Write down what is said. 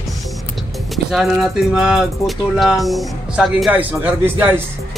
Umpisahan na natin magputol ng saging guys, mag-harvest guys.